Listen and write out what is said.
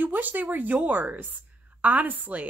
You wish they were yours, honestly.